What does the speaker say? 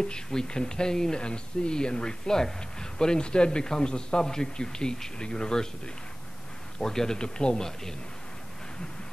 Which we contain and see and reflect, but instead becomes a subject you teach at a university or get a diploma in.